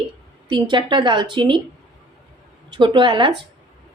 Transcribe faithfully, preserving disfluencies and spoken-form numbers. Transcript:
তিন চারটা দালচিনি, ছোটো এলাচ।